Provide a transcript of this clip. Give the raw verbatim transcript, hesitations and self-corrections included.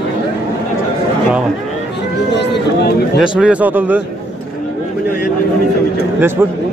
Rahmat. Nechi pulga sotildi? o'n million yetti yuz ming so'm. Nechi pul?